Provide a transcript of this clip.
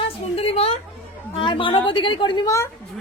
সুন্দরী মা আর মানবাধিকারী কর্মী মা।